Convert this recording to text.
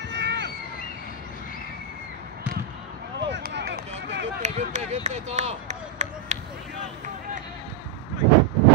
グップレーグップレーグップレーと。